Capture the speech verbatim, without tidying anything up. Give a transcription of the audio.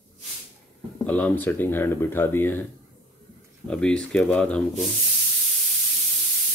Alarm setting hand बिठा दिए हैं। अभी इसके बाद हमको।